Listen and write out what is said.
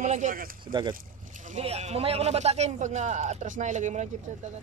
Mo lang, Jeff. Sa dagat. Hindi, mamaya ko na batakin. Pag na-atras na, ilagay mo lang, Jeff, sa dagat.